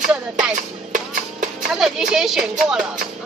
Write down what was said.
色的袋子，它都已经先选过了。